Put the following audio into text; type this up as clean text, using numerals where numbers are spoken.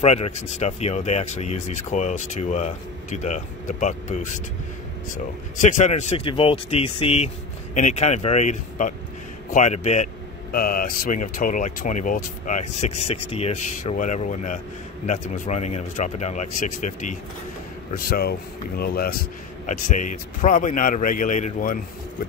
Fredrix and stuff, you know, they actually use these coils to do the buck boost. So 660 volts DC, and it kind of varied about quite a bit. Swing of total like 20 volts, 660-ish or whatever when nothing was running, and it was dropping down to like 650 or so, even a little less. I'd say it's probably not a regulated one.